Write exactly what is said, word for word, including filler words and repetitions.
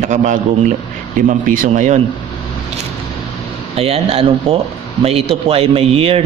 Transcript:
Pinakabagong limang piso ngayon. Ayan, ano po, may ito po ay may year.